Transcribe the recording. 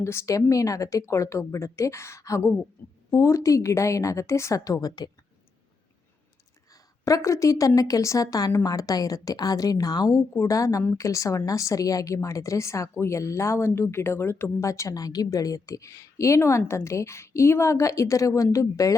Stem ಏನಾಗುತ್ತೆ, ಕೊಳ್ತೋಗ್ಬಿಡುತ್ತೆ ಹಾಗೂ ಪೂರ್ತಿ ಗಿಡ ಏನಾಗುತ್ತೆ, ಸತ್ತೋಗುತ್ತೆ. ಪ್ರಕೃತಿ ತನ್ನ ಕೆಲಸ ತಾನು ಮಾಡ್ತಾ ಇರುತ್ತೆ. ಆದರೆ ನಾವು ಕೂಡ ನಮ್ಮ ಕೆಲಸವನ್ನು ಸರಿಯಾಗಿ ಮಾಡಿದರೆ ಸಾಕು, ಎಲ್ಲ ಒಂದು ಗಿಡಗಳು ತುಂಬ ಚೆನ್ನಾಗಿ ಬೆಳೆಯುತ್ತೆ. ಏನು ಅಂತಂದರೆ ಇವಾಗ ಇದರ ಒಂದು.